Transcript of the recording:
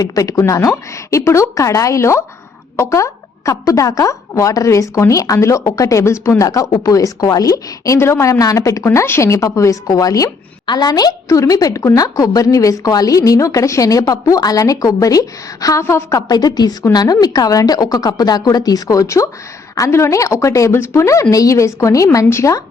పెట్టుకున్నాను. ఇప్పుడు కడాయిలో ఒక కప్పు దాకా వాటర్ వేసుకొని అందులో 1 టేబుల్ స్పూన్ దాకా ఉప్పు వేసుకోవాలి. ఇందులో మనం నానబెట్టుకున్న శనగపప్పు వేసుకోవాలి. అలానే తురిమి పెట్టుకున్న కొబ్బరిని వేసుకోవాలి. నేను ఇక్కడ శనగపప్పు అలానే కొబ్బరి half half cup అయితే తీసుకున్నాను. మీకు కావాలంటే ఒక కప్పు దాకా కూడా తీసుకోవచ్చు. అందులోనే 1 టేబుల్ స్పూన్ నెయ్యి వేసుకొని మంచిగా